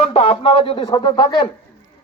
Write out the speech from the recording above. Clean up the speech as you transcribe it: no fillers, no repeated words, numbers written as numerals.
আপনারা যদি সাথে থাকেন।